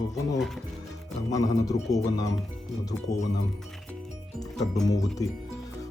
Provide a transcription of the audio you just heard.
Воно манга надрукована, так би мовити,